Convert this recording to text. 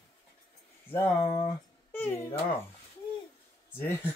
زان. جیران.